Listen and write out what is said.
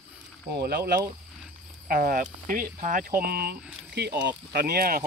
โอ้แล้ว พี่วิพาชมที่ออกตอนเนี้ย